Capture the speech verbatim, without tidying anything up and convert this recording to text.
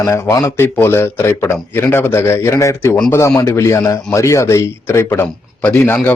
வானத்தைப் போல திரைப்படம். இரண்டாவதாக இரண்டாயிரத்தி ஒன்பதாம் ஆண்டு வெளியான மரியாதை திரைப்படம். பதினான்காவது.